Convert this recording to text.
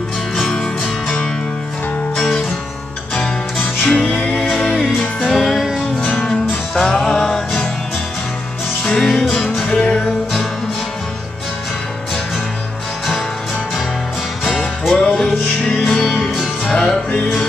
She thinks I still care. Well, if she's happy.